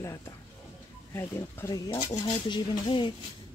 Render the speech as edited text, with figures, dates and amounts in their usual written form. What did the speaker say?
ثلاثة. هذه القرية وهادو جايبين غير.